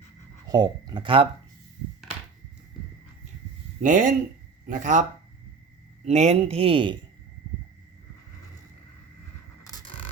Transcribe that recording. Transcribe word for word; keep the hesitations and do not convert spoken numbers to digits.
หก นะครับ เน้นนะครับ เน้นที่